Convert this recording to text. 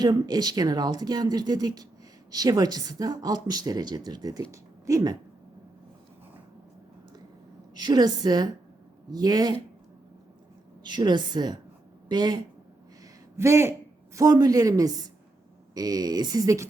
Eşkenar altıgendir dedik. Şev açısı da 60 derecedir dedik. Değil mi? Şurası Y, şurası B ve formüllerimiz siz de.